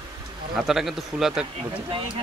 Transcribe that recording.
হাতাটা কিন্তু ফুল হাতা।